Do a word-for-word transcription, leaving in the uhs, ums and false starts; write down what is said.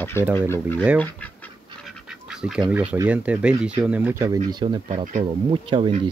Afuera de los videos. Así que, amigos oyentes, bendiciones, muchas bendiciones para todos, muchas bendiciones.